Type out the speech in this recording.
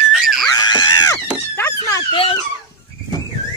Ah! That's my thing.